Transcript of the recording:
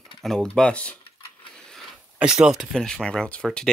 An old bus. I still have to finish my routes for today.